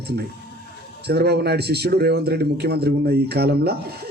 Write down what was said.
చంద్రబాబు నాయుడు శిష్యుడు రేవంత్ రెడ్డి ముఖ్యమంత్రి ఉన్న ఈ కాలంలో.